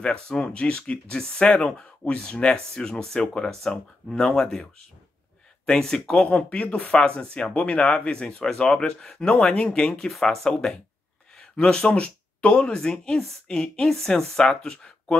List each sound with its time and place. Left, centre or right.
0.0 s speech: centre
5.7 s speech: centre